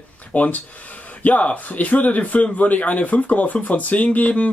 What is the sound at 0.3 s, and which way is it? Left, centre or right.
Speech, left.